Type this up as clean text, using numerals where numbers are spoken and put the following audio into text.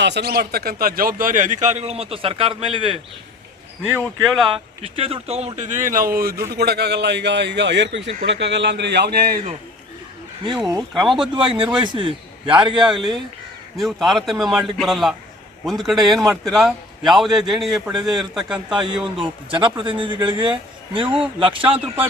ಹಸನು ಮಾಡ್ತಕ್ಕಂಥ ಜವಾಬ್ದಾರಿ ಅಧಿಕಾರಿಗಳು ಮತ್ತು ಸರ್ಕಾರದ ಮೇಲಿದೆ. ನೀವು ಕೇವಲ ಇಷ್ಟೇ ದುಡ್ಡು ತೊಗೊಂಡ್ಬಿಟ್ಟಿದ್ದೀವಿ, ನಾವು ದುಡ್ಡು ಕೊಡೋಕ್ಕಾಗಲ್ಲ, ಈಗ ಈಗ ಹೈಯರ್ ಪೆನ್ಷನ್ ಕೊಡೋಕ್ಕಾಗಲ್ಲ ಅಂದರೆ ಯಾವ ನ್ಯಾಯ ಇದು? ನೀವು ಕ್ರಮಬದ್ಧವಾಗಿ ನಿರ್ವಹಿಸಿ. ಯಾರಿಗೇ ಆಗಲಿ ನೀವು ತಾರತಮ್ಯ ಮಾಡ್ಲಿಕ್ಕೆ ಬರಲ್ಲ. ಒಂದು ಕಡೆ ಏನು ಮಾಡ್ತೀರಾ, ಯಾವುದೇ ದೇಣಿಗೆ ಪಡೆದೇ ಇರತಕ್ಕಂಥ ಈ ಒಂದು ಜನಪ್ರತಿನಿಧಿಗಳಿಗೆ ನೀವು ಲಕ್ಷಾಂತರ ರೂಪಾಯಿ.